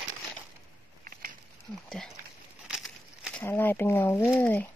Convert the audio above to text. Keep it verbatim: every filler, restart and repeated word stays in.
จ้ะ ขาลายเป็นเงาเลย